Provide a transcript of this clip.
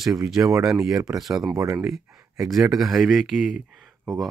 Vijayawada near Prasadampadu అండి. ఎగ్జాక్ట్గా హైవేకి ఒక